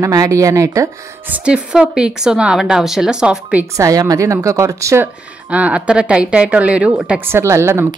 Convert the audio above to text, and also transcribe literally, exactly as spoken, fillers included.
Add ചെയ്യാനായിട്ട്. Stiff peaks ഒന്നും ആവേണ്ട ആവശ്യമില്ല, സോഫ്റ്റ് പീക്സ് ആയാൽ മതി. നമുക്ക് കുറച്ച് അത്ര ടൈറ്റായിട്ടുള്ളൊരു ടെക്സ്ചറിലല്ല നമുക്ക്.